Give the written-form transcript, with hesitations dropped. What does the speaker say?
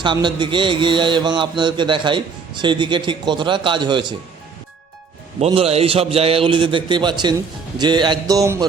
সামনের দিকে এগিয়ে যাই এবং আপনাদেরকে দেখাই সেই দিকে ঠিক কতটা কাজ হয়েছে। বন্ধুরা, এই সব জায়গাগুলিতে দেখতেই পাচ্ছেন যে একদম।